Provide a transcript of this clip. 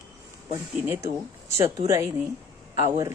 पण तिने तो चतुराईने आवरला.